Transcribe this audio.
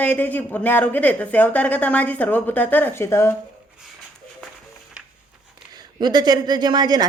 येथेची पूर्ण आरोग्य देत तसे अवतार कथा माझी सर्व भूतात रक्षित. युद्धचरित्र जे माझे.